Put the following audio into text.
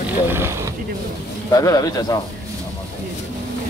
来，要来欲食啥？